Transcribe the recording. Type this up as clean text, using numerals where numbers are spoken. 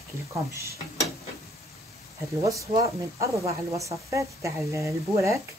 لكمش هاد الوصفة من أروع الوصفات تاع البوراك.